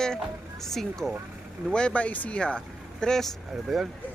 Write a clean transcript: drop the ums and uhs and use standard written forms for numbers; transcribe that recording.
5. Nueva Ecija, 3, ano ba yun?